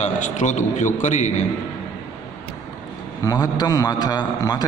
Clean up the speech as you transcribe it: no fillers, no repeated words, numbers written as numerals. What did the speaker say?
સ્ત્રોત ઉપયોગ કરીને મહત્તમ માથા.